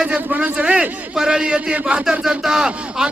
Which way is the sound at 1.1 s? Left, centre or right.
Right.